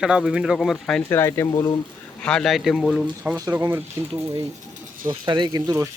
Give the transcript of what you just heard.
এছাড়াও বিভিন্ন রকমের ফাইন্যান্সের আইটেম বলুন, হার্ড আইটেম বলুন, সমস্ত রকমের কিন্তু এই রোস্টারে কিন্তু রোস্ট।